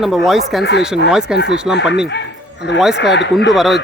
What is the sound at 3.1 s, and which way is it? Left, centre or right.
Speech, left.